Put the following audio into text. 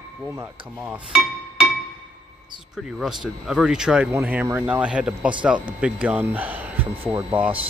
Will not come off. This is pretty rusted. I've already tried one hammer and now I had to bust out the big gun from ForwardBoss.